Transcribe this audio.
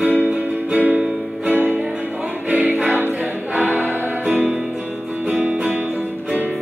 Einem unbekannten Land.